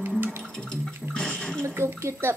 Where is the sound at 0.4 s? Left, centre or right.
Centre.